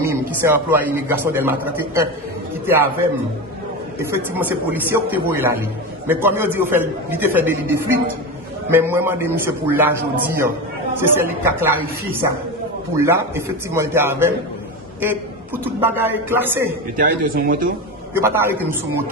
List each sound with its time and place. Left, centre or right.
0.0 s a man's voice: centre
16.9 s a man's voice: right
18.1 s a man's voice: centre